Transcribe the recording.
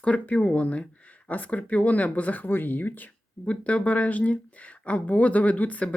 Скорпіони. А скорпіони або захворіють, будьте обережні, або доведуть себе.